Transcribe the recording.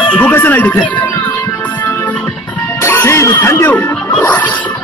動かさないでくれ。セーブ完了。